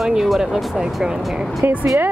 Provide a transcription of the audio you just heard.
Showing you what it looks like from in here. Can you see it?